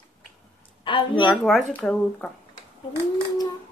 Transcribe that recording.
Два глазика и улыбка.